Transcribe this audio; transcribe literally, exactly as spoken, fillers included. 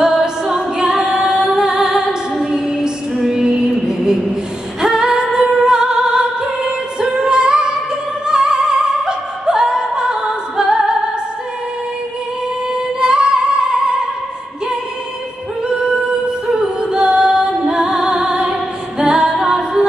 So gallantly streaming, and the rocket's red glare, the bombs bursting in air, gave proof through the night that our